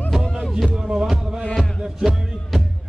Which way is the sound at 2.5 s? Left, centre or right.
Centre.